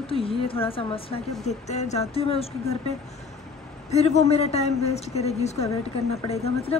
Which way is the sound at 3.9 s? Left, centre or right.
Centre.